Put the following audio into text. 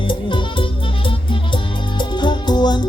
ถ้ากวน